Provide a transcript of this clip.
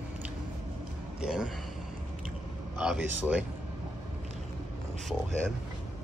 Again, obviously, full head.